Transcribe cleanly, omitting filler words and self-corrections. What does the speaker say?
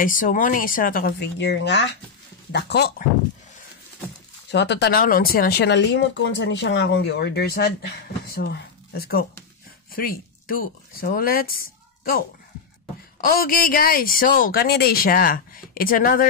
So, mo ning isa na to ka figure nga dako. So, ato tanaw noon siya na siya, nalimot ko unsa ni siya nga akong gi-order sad. So, let's go. 3, 2, so let's go. Okay guys, so kani day siya. It's another